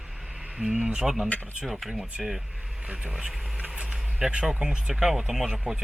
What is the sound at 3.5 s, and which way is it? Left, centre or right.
Speech, right.